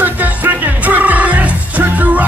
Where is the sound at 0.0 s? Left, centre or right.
Right.